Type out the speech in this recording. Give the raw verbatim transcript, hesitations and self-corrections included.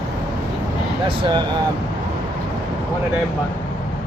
That's uh, um, one of them, but.